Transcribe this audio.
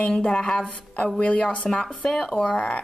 That I have a really awesome outfit or